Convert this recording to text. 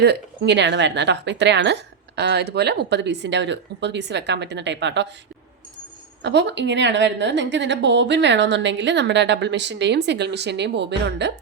ഇത് ഇങ്ങനെയാണ് വരുന്നത് കേട്ടോ. അപ്പോൾ ഇത്രയാണ്. ഇതുപോലെ 30 പീസിന്റെ ഒരു 30 പീസ് വെക്കാൻ പറ്റുന്ന ടൈപ്പാട്ടോ. അപ്പോൾ ഇങ്ങനെയാണ് വരുന്നത്. നിങ്ങൾക്ക് ഇതിന്റെ ബോബിൻ വേണമെന്നുണ്ടെങ്കിൽ നമ്മുടെ ഡബിൾ മെഷീന്റെയും സിംഗിൾ മെഷീന്റെയും ബോബിനുണ്ട്.